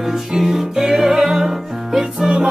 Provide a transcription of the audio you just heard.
いつ。